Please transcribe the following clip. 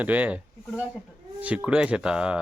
అంటే చిక్కుడుకాయ చెట్టు. చిక్కుడుకాయ చెట్టా?